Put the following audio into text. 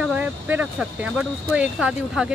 जगह पे रख सकते हैं, बट उसको एक साथ ही उठा के।